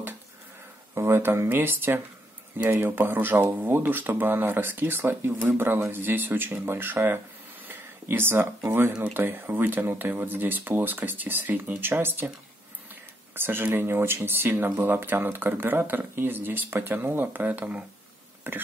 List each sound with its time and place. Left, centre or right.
0.9 s speech: right
7.6 s a sound: right
9.1 s speech: right
13.3 s speech: right
18.4 s speech: right